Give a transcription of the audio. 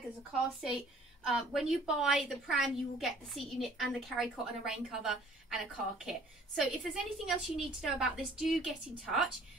There's a car seat. When you buy the pram, you will get the seat unit and the carrycot and a rain cover and a car kit. So if there's anything else you need to know about this, do get in touch.